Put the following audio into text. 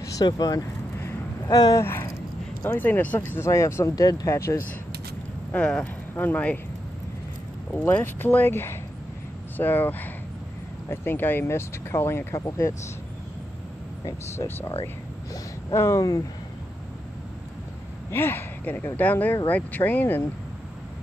So fun. The only thing that sucks is I have some dead patches on my left leg, so I think I missed calling a couple hits. I'm so sorry. Yeah, gonna go down there, ride the train, and